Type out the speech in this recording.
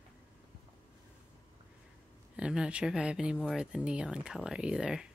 And I'm not sure if I have any more of the neon color either.